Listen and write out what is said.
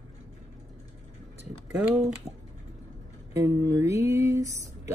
To go and restock.